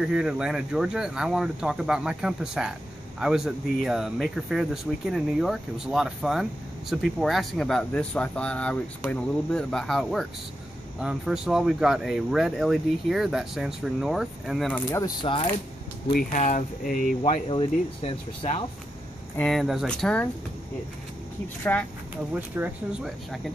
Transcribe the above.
Here in Atlanta, Georgia, and I wanted to talk about my compass hat. I was at the Maker Faire this weekend in New York. It was a lot of fun. Some people were asking about this, so I thought I would explain a little bit about how it works. First of all, we've got a red LED here that stands for north, and then on the other side, we have a white LED that stands for south. And as I turn, it keeps track of which direction is which. I can